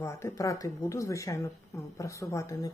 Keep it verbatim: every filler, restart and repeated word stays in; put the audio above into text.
Прати буду, звичайно, прасувати не.